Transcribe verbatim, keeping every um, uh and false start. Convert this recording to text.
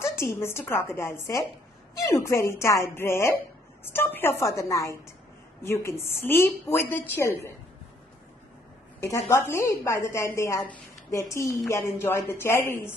After tea, Mister Crocodile said, "You look very tired, Brer. Stop here for the night. You can sleep with the children." It had got late by the time they had their tea and enjoyed the cherries.